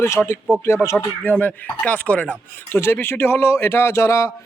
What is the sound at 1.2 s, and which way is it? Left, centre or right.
Speech, left.